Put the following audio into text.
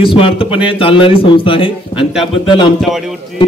निस्वार्थपणे चालणारी संस्था आहे आणि त्याबद्दल आमच्या वाडीवरची.